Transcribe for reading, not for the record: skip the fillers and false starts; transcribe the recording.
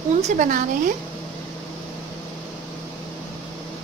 Spoon से बना रहे हैं।